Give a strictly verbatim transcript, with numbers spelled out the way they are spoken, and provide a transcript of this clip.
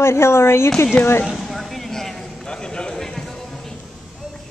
It, Hillary. You can do it.